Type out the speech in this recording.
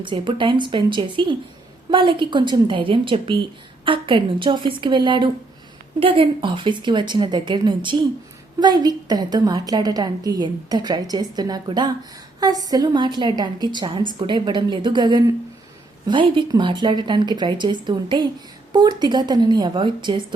సేపు time spend చేసి వాళ్ళకి కొంచెం ధైర్యం చెప్పి అక్కడి నుంచి ఆఫీస్కి వెళ్ళాడు. గగన్ ఆఫీస్కి వచ్చిన దగ్గర నుంచి వైవిక్ తనతో మాట్లాడటానికి ఎంత ట్రై చేస్తున్నా కూడా అస్సలు మాట్లాడడానికి ఛాన్స్ కూడా ఇవ్వడం లేదు గగన్. వైవిక్ మాట్లాడటానికి ట్రై చేస్తూ ఉంటే పూర్తిగా తనని అవాయిడ్ చేస్తూ.